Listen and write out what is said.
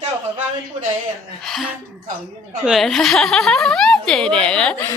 เจ้าข่อยว่าเป็นผู้ใดอ่ะนั่งกินข้าวอยู่ เพื่อน เจ๊แดงอะ